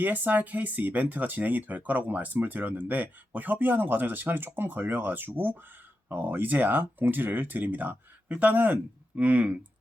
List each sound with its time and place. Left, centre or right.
0.0 s speech: right